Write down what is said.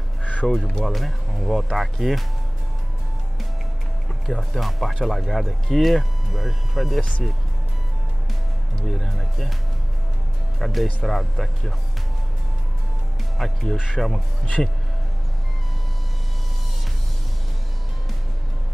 Show de bola, né? Vamos voltar aqui. Aqui, ó, tem uma parte alagada aqui. Agora a gente vai descer aqui. Virando aqui. Cadê a estrada? Tá aqui, ó. Aqui eu chamo de